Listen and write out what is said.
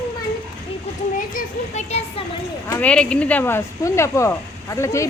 కొంచెం వేసేసుకుని పెట్టేస్తామని. వేరే గిన్నె దేపో, స్పూన్ దేపో, అట్లా చేయి.